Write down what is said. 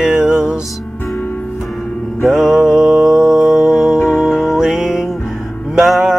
Knowing my